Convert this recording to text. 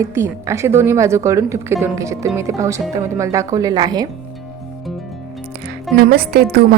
3 असे दोन्ही बाजूकडून ठिपके देऊन घ्यायचे. तुम्ही ते पाहू शकता, मी तुम्हाला दाखवलेलं आहे. नमस्ते तू.